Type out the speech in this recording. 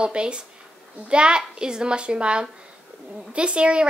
Base. That is the mushroom biome. This area